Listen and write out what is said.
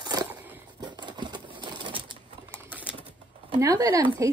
Now that I'm tasting